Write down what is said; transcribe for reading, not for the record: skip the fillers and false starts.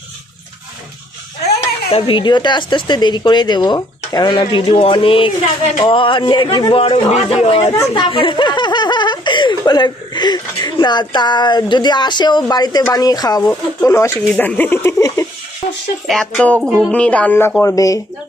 তা ভিডিওটা আস্তে আস্তে দেরি করে দেবো, কেননা ভিডিও অনেক অনেক বড় ভিডিও আছে। বলে না, তা যদি আসে ও বাড়িতে বানিয়ে খাওয়াবো, কোনো অসুবিধা নেই। এত ঘুগনি রান্না করবে।